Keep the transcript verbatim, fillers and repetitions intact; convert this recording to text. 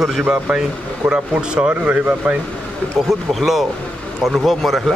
ଯିବା ପାଇଁ, କୋରାପୁଟ ସହରରେ ରହିବା ପାଇଁ ବହୁତ ଭଲ ଅନୁଭବ ମୋର ହେଲା।